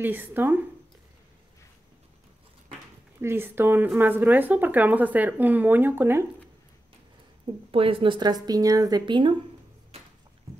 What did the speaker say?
Listón más grueso porque vamos a hacer un moño con él. Pues nuestras piñas de pino.